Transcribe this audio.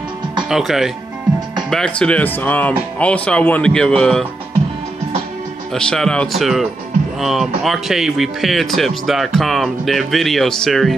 Okay, back to this. Also, I wanted to give a shout out to arcaderepairtips.com, their video series.